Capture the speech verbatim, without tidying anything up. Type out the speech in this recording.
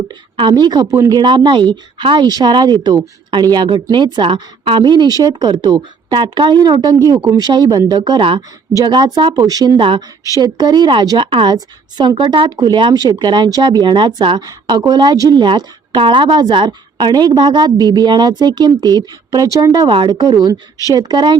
आम्ही खपवून घेणार नाही हा इशारा देतो आणि या घटनेचा आम्ही निषेध करतो. तात्काळ ही नौटंकी हुकुमशाही बंद करा. जगाचा पोशिंदा शेतकरी राजा आज संकटात. खुलेआम शेतकऱ्यांच्या बियाणाचा अकोला जिल्ह्यात काळाबाजार. अनेक भागात बी बियाणाचे किमतीत प्रचंड वाढ करून शेतकऱ्यां.